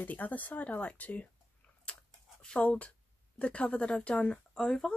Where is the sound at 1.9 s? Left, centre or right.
Left.